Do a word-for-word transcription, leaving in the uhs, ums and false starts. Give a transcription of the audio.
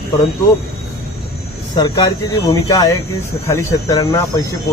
परंतु सरकारची जी भूमिका आहे की खाली शेतकऱ्यांना पैसे.